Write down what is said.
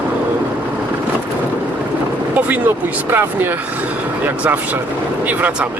Powinno pójść sprawnie, jak zawsze, i wracamy.